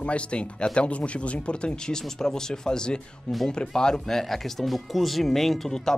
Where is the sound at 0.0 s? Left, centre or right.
Left.